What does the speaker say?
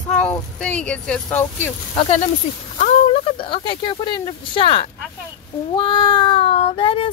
Whole thing is just so cute. Okay, let me see. Oh, look at the, okay, Kira, put it in the shot. Okay. Wow, that is